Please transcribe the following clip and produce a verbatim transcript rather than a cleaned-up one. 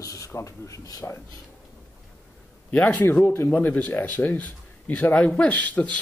Contribution to science. He actually wrote in one of his essays, he said, I wish that